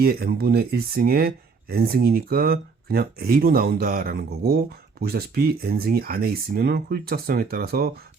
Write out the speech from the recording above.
N분의 1승에 n승이니까 그냥 a로 나온다라는 거고, 보시다시피 n승이 안에 있으면 홀짝성에 따라서